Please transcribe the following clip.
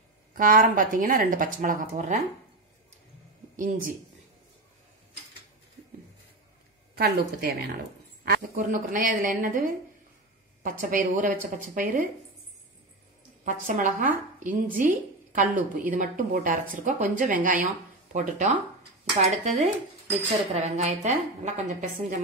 காரம் பார்த்தீங்கன்னா 2 பச்சை மிளகாய் போடுறேன், இஞ்சி, கல் உப்பு தேவையான அளவு. அது குருணை குருணையாக இதில் என்னது, பச்சை பயிறு, ஊற வச்ச பச்சை பயிறு, பச்சை மிளகாய், இஞ்சி, கல் உப்பு, இது மட்டும் போட்டு அரைச்சிருக்கோம். கொஞ்சம் வெங்காயம் போட்டுட்டோம். இப்போ அடுத்தது மிச்சம் இருக்கிற வெங்காயத்தை நல்லா கொஞ்சம் பிசைஞ்ச.